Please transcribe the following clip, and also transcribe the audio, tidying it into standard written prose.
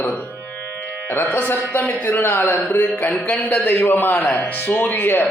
ரதசப்தமி திருநாளன்று கண்கண்ட தெய்வமான சூரிய